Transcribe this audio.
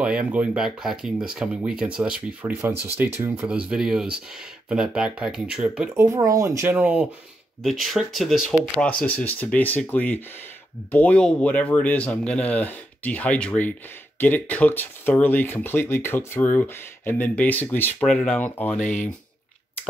I am going backpacking this coming weekend, so that should be pretty fun. So stay tuned for those videos from that backpacking trip. But overall, in general, the trick to this whole process is to basically boil whatever it is I'm going to dehydrate, get it cooked thoroughly, completely cooked through, and then basically spread it out on a